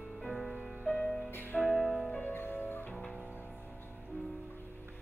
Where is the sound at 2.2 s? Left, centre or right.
Left.